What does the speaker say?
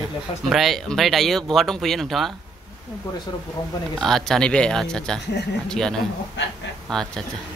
ओमफ्राय दायो बहा दंफैयो नोंथाङा? गरेस्वराव प्रग्राम बानायगासिनो। आदसा, नैबे, आदसा आदसा, थिगानो, आदसा आदसा।